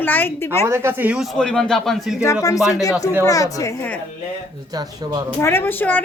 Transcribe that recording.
Like দিবেন। আমাদের কাছে হিউজ পরিমাণ জাপান সিল্কের এরকম বান্ডেল জাপান সিল্কের টুকরা আছে, দেওয়া যাবে। আছে, হ্যাঁ। 412। ঘরে বসে।